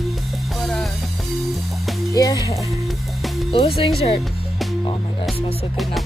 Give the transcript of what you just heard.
But yeah, those things are, oh my god, it smells so good now.